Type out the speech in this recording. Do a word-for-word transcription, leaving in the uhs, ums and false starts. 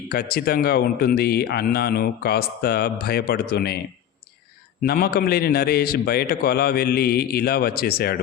ఖచ్చితంగా ఉంటుంది అన్నాను కాస్త భయపడుతూనే. నమ్మకం లేని నరేష్ బయటకు అలా వెళ్ళి ఇలా వచ్చేశాడు.